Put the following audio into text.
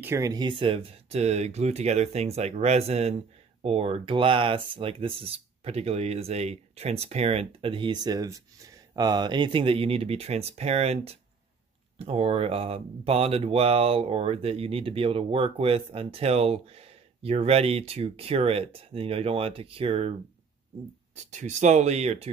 Curing adhesive to glue together things like resin or glass. Like this is particularly is a transparent adhesive. Anything that you need to be transparent or bonded well, or that you need to be able to work with until you're ready to cure it. You know, you don't want it to cure too slowly or too